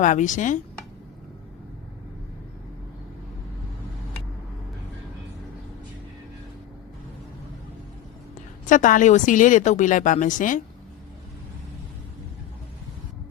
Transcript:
ပါပြီရှင်။ကြက်သားလေးကိုဆီလေးတွေသုတ်ပေးလိုက်ပါမယ်ရှင်။